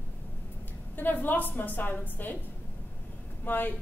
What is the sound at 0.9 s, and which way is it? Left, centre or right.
A woman's voice, left.